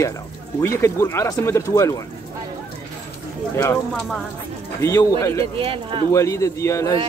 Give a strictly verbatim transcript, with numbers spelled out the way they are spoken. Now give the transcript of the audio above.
وهي كتقول مع راسها ما درت والو أنا. هي وماماها. هي الوالدة ديالها. الوالدة ديالها.